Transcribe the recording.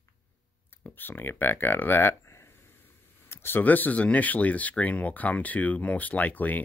Oops, let me get back out of that. So this is initially the screen will come to most likely.